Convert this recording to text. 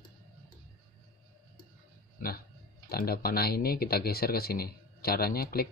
Nah, tanda panah ini kita geser ke sini. Caranya klik.